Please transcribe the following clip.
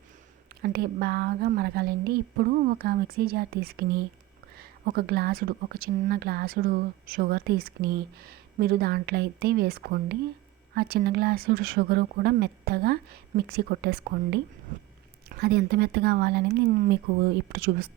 అంటే బాగా మరగాలండి. ఇప్పుడు ఒక మిక్సీ జార్ తీసుకుని ఒక చిన్న గ్లాసుడు షుగర్ తీసుకుని మీరు దాంట్లో అయితే వేసుకోండి. ఆ చిన్న గ్లాసుడు షుగరు కూడా మెత్తగా మిక్సీ కొట్టేసుకోండి. అది ఎంత మెత్తగా అవ్వాలనేది నేను మీకు ఇప్పుడు చూపిస్తాను.